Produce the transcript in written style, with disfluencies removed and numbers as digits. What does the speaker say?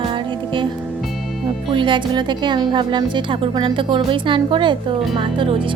আর এদিকে ফুল গাছগুলো থেকে আমি ভাবলাম যে ঠাকুর প্রণাম তো করবোই স্নান করে, তো মা তো রোজই।